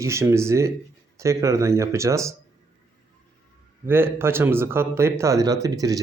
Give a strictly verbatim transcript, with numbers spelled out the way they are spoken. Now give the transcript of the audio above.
Dikişimizi tekrardan yapacağız. Ve paçamızı katlayıp tadilatı bitireceğiz.